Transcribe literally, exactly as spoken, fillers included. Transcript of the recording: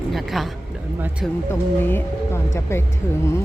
นะคะ เดินมาถึงตรงนี้ก่อนจะไปถึง